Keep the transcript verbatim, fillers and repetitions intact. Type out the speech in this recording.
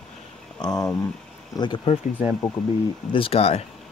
Um, like a perfect example could be this guy.